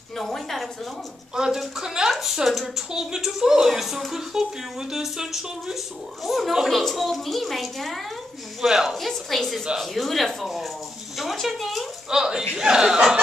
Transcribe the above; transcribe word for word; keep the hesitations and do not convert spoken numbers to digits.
No, I thought I was alone. Uh, the command center told me to follow you so I could help you with the essential resource. Oh, nobody told me, Megan. Well. This place is beautiful. Don't you think? Uh, yeah.